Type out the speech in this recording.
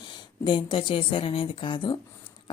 దేంతో చేశారనేది కాదు.